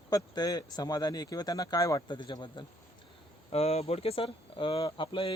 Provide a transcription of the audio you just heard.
कितपत ते समाधानी आहे किंवा त्यांना काय वाटतं त्याच्याबद्दल. बोडके सर, आपलं.